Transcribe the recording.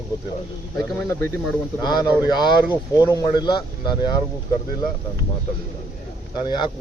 ಗೊತ್ತಿಲ್ಲ. ಹೈಕಮಾಂಡ್ನ ಭೇಟಿ ಮಾಡುವಂಥದ್ದು. ನಾನು ಅವ್ರು ಯಾರಿಗೂ ಫೋನು ಮಾಡಿಲ್ಲ, ನಾನು ಯಾರಿಗೂ ಕರೆದಿಲ್ಲ, ನಾನು ಮಾತಾಡಿಲ್ಲ. ನಾನು ಯಾಕೆ.